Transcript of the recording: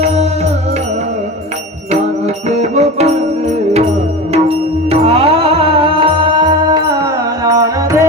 ज्ञानदेव म्हणे.